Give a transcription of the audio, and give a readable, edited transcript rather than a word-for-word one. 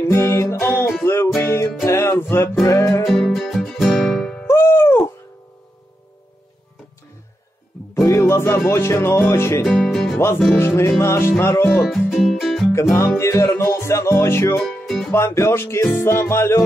Mean on the wind and the prayer. Был озабочен очень воздушный наш народ. К нам не вернулся ночью бомбежки самолет.